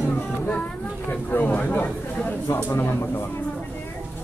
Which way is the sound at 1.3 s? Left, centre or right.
Left.